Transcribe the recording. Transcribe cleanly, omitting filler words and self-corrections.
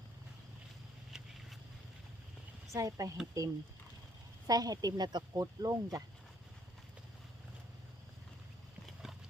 ใส่ไปให้เต็ม ใส่ให้เต็มแล้วก็กดลงจ้ะ